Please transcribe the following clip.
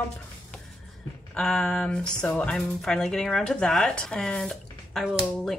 So I'm finally getting around to that, and I will link